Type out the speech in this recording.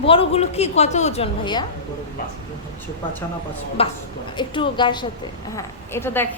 বড়গুলো কি কত ওজন ভাইয়া? হচ্ছে 5 আনা 5। বাহ, একটু গায়ের সাথে। হ্যাঁ, এটা দেখ।